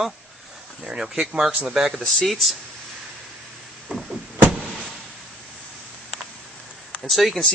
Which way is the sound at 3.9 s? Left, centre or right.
Right.